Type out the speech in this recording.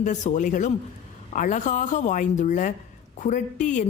சோலைகளும் அழகாக வாய்ந்துள்ள குரட்டி.